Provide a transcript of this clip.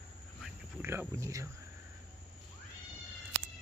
Mana pula bunyi tu?